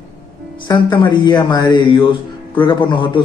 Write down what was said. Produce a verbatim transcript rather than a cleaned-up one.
Santa María, Madre de Dios, ruega por nosotros.